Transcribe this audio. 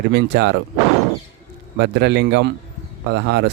నిర్మించారు. భద్రలింగం 16.